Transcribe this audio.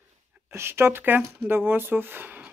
Szczotkę do włosów.